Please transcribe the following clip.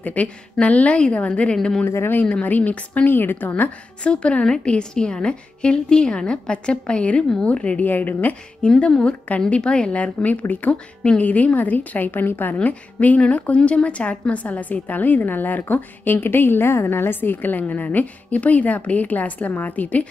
சேர்த்துட்டு நல்லா இதை வந்து 2-3 தடவை இந்த மாதிரி மிக்ஸ் பண்ணி எடுத்தோன்னா சூப்பரான டேஸ்டியான ஹெல்த்தியான பச்சைப்பயிறு மோர் ரெடி ஆகிடுங்க. இந்த மோர் கண்டிப்பாக எல்லாருக்குமே பிடிக்கும். நீங்கள் இதே மாதிரி ட்ரை பண்ணி பாருங்கள். வேணும்னா கொஞ்சமாக சாட் மசாலா சேர்த்தாலும் இது நல்லாயிருக்கும். என்கிட்ட இல்லை, அதனால் சேர்க்கலைங்க நான். இப்போ இதை அப்படியே கிளாஸில் மாற்றிட்டு